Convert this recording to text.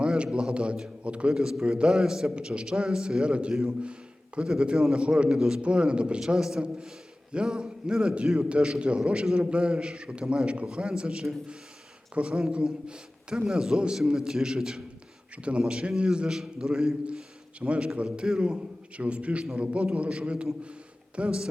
Маєш благодать. От коли ти сповідаєшся, причащаєшся, я радію. Коли ти, дитина, не ходиш ні до сповіді, ні до причастя, я не радію те, що ти гроші заробляєш, що ти маєш коханця чи коханку. Те мене зовсім не тішить, що ти на машині їздиш, дорогій, чи маєш квартиру, чи успішну роботу грошовиту. Те все.